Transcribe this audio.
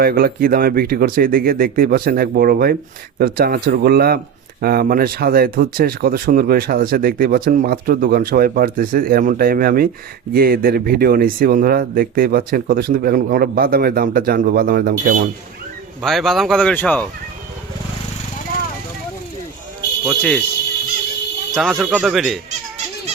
এগুলা কি দামে বিক্রি করছে। এদিকে দেখতেই পাচ্ছেন এক বড় ভাই তো চানাচুরগুলা মানে সাজায় থুচ্ছে, কত সুন্দর করে সাজাচ্ছে দেখতেই পাচ্ছেন। মাত্র দোকান সবাই পারতেছে, এমন টাইমে আমি গিয়ে এদের ভিডিও নিচ্ছি। বন্ধুরা দেখতেই পাচ্ছেন কত সুন্দর। এখন আমরা বাদামের দামটা জানবো, বাদামের দাম কেমন। ভাই বাদাম কত করে সব? 25। চানাচুর কত করে?